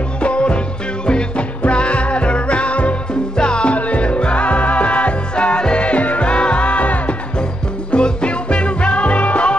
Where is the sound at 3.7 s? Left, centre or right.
Left.